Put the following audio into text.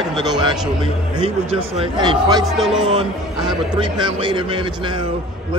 Ago, actually, and he was just like, hey, fight's still on. I have a 3-pound weight advantage now.